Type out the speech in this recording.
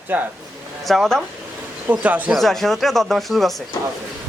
4। চাওয়া দাম 85,000। 85,000 টাকা, দরদামের সুযোগ আছে। আছে।